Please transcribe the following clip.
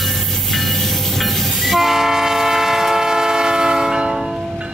(no speech)